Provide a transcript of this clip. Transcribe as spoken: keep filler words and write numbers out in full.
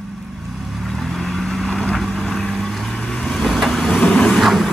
(no speech)